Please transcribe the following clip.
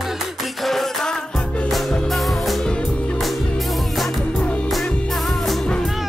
Because I'm happy. Clap along if you feel like a room without a roof.